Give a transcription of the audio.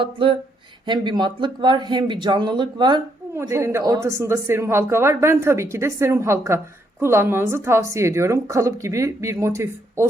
Tatlı, hem bir matlık var hem bir canlılık var. Bu modelin de ortasında serum halka var. Ben tabii ki de serum halka kullanmanızı tavsiye ediyorum. Kalıp gibi bir motif.